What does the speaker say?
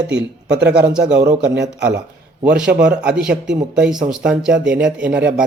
पत्रकारांचा गौरव करण्यात आला. वर्षभर आदिशक्ती मुक्ताई संस्थांच्या देण्यात येणाऱ्या.